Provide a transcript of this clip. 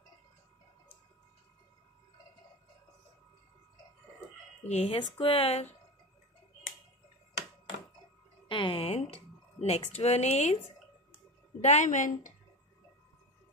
ये है square and next one is diamond.